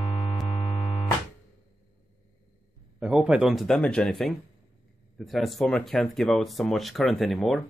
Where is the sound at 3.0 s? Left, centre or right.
Centre.